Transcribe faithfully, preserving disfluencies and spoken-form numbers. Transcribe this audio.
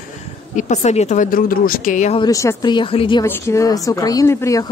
И посоветовать друг дружке. Я говорю, сейчас приехали девочки с Украины, приехали.